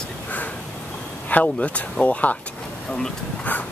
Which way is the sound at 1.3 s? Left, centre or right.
Left.